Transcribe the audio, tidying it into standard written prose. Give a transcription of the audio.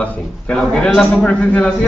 5. ¿Que lo quiere en la superficie de la Tierra?